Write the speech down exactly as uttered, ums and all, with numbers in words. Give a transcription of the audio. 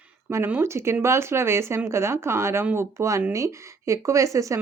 మనము చికెన్ బాల్స్లో వేసాం కదా కారం, ఉప్పు అన్నీ ఎక్కువ వేసేసాం.